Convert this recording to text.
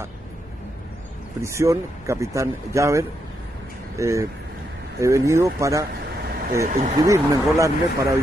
Prisión Capitán Yáber. He venido para inscribirme, enrolarme para